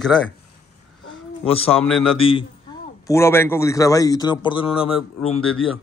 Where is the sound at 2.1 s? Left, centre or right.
Centre.